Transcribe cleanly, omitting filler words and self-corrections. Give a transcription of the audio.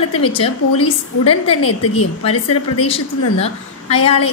വെച്ച് പോലീസ് ഉടൻ തന്നെ എത്തുകയും പരിസര പ്രദേശത്തു നിന്ന് അയാളെ